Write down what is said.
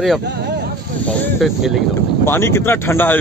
अरे अब बहुत थे लेकिन पानी कितना ठंडा है।